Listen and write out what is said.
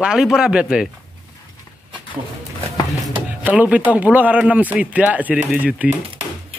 Lali apa ora, Bet? 370 karo 6 swidak jere Yudi.